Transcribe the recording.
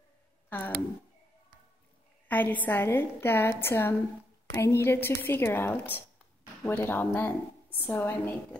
I decided that I needed to figure out what it all meant. So I made this.